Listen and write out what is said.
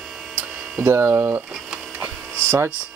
The sides.